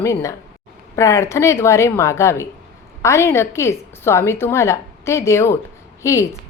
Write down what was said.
स्वामींना प्रार्थनेद्वारे मागावे आणि नक्कीच स्वामी तुम्हाला ते देवोत, हीच.